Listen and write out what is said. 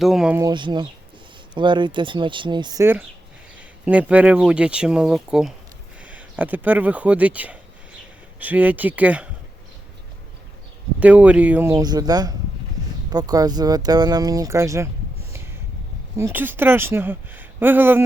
Дома можна варити смачний сир, не переводячи молоко. А тепер виходить, що я тільки теорію можу, да, показувати. А вона мені каже: "Нічого страшного, ви головне.